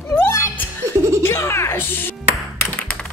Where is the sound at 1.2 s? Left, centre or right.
Left.